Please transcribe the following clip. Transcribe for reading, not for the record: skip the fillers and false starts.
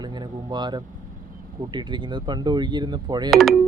ഇങ്ങനെ കൂമ്പാരം കൂട്ടിയിട്ടിരിക്കുന്നത്. പണ്ട് ഒഴുകിയിരുന്ന പുഴയായിരുന്നു.